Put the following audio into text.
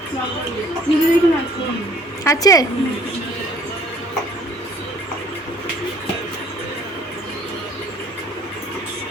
আছে।